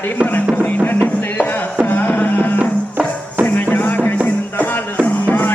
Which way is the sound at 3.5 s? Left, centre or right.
Left.